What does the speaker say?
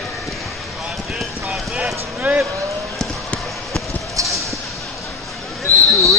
Red.